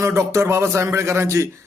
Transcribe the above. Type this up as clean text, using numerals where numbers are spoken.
Doctor Babasaheb आंबेडकरांची.